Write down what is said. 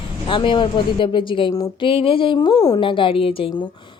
আমি আমার পতিদেবরে জিগাইমু, ট্রেনে যাইমু না গাড়িয়ে যাইমু।